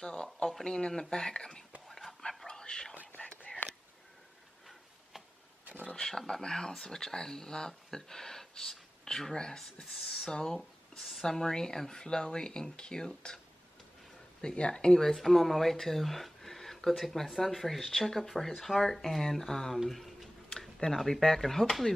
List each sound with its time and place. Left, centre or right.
0.0 s speech: left
1.9 s whispering: centre
2.4 s whispering: left
3.2 s whispering: left
6.0 s speech: centre
15.0 s speech: centre
18.3 s speech: centre
18.8 s speech: centre
19.9 s a sound: centre
20.9 s speech: centre